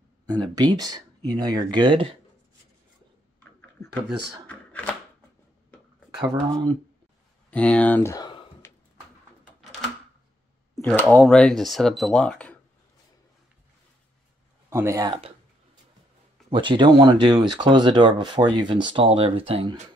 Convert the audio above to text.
And it beeps, you know you're good. Put this cover on, and you're all ready to set up the lock on the app. What you don't want to do is close the door before you've installed everything.